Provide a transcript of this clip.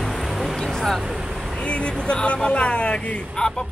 Mungkin satu. Ini bukan lama lagi. Apa.